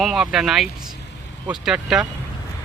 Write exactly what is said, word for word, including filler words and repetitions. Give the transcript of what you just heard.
Home of the Knights পোস্টারটা।